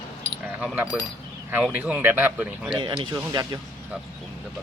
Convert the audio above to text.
เขามานับเบิ้ง56นี่คือของแดดนะครับตัวนี้ของแดด อันนี้ช่วยของแดดอยู่ ครับผมจะ